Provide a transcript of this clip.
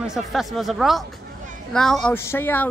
It's a Festivals of Rock. Now I'll show you how.